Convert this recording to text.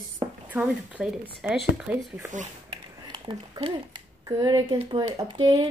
Told me to play this. I actually played this before. I'm kind of good, I guess, but updated.